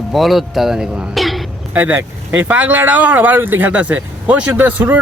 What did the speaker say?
বলদ দাদা দেখো। এই দেখ, এই পাগলাটাও আমার বাড়ির ভিতরে খেলতেছে, কোন সুন্দর ছোট।